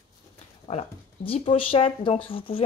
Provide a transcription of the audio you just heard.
Voilà, 10 pochettes, donc vous pouvez